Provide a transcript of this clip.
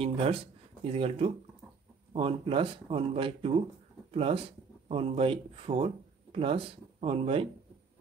Inverse is equal to 1 plus 1 by 2 plus 1 by 4 plus 1 by.